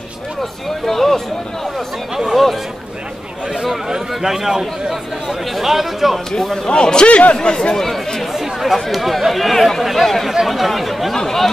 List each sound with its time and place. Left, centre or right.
0.4 s speech: centre
2.1 s a man's voice: centre
3.6 s a man's voice: centre
6.4 s speech: centre
6.7 s speech: left
7.3 s speech: centre